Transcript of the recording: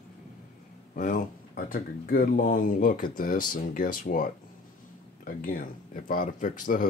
Well, I took a good long look at this, and guess what? Again, if I'd have fixed the